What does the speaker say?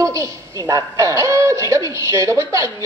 Salutissima. Ah, si capisce, dopo il bagno.